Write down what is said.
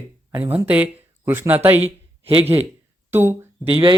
आणि म्हणते, कृष्णाताई, हे घे, तू दिव्या.